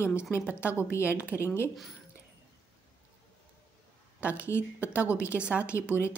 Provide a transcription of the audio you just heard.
हम इसमें पत्ता गोभी ऐड करेंगे ताकि पत्ता गोभी के साथ ये पूरे